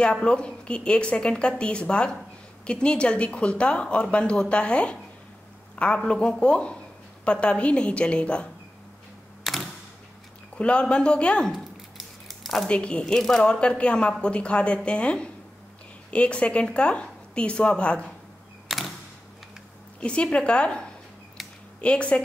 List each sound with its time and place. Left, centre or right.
0.0 s a woman's voice: centre
6.0 s a woman's voice: centre
9.4 s typewriter: centre
10.6 s a woman's voice: centre
11.5 s a sound: centre
12.6 s speech: centre
13.0 s a woman's voice: centre
18.7 s camera: centre
20.0 s a woman's voice: centre